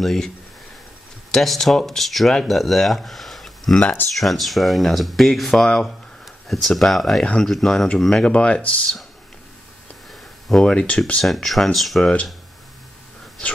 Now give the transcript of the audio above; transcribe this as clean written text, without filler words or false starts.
The desktop, just drag that there, and that's transferring now. It's a big file. It's about 800, 900 megabytes. Already 2% transferred.